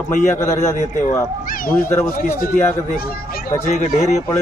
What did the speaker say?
मैया का दर्जा देते हो आप, दूसरी तरफ उसकी स्थिति आकर देखो, कचरे के ढेर ये पड़े।